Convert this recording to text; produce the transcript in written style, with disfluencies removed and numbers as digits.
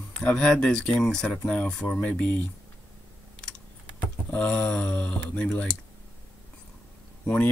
I've had this gaming setup now for maybe like 1 year.